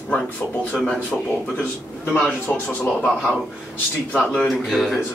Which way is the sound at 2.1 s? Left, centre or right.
Left.